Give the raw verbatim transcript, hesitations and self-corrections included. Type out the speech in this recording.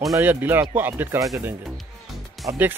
Owner या dealer आपको update करा के देंगे। आप देख।